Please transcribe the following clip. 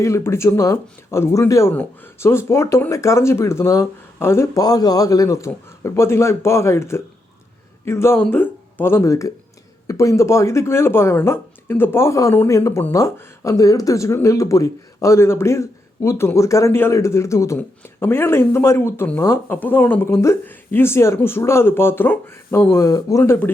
கையில் பிடிச்சோம்னா அது உருண்டையாக வரணும். சப்போஸ் போட்ட உடனே கரைஞ்சி போயிடுதுன்னா அது பாகு ஆகலைன்னு அர்த்தம். இப்போ பார்த்தீங்களா, இப்போ பாகு ஆகிடுது. இதுதான் வந்து பதம் இதுக்கு. இப்போ இந்த பாகு இதுக்கு மேலே பாக வேண்டாம். இந்த பாகம் ஆன உடனே என்ன பண்ணால் அந்த எடுத்து வச்சுக்கணும் நெல் பொரி அதில் இதை அப்படியே ஊற்றணும். ஒரு கரண்டியால் எடுத்து எடுத்து ஊற்றணும். நம்ம ஏன்னா இந்த மாதிரி ஊற்றணும்னா அப்போ தான் நமக்கு வந்து ஈஸியாக இருக்கும், சுடாது பாத்திரம், நம்ம உருண்டை பிடி.